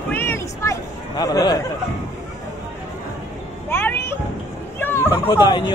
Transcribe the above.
Really spicy. Have a look. Very. You can put that in your.